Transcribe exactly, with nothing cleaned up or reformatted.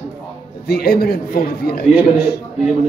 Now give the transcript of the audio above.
The eminent Font of The eminent, the eminent.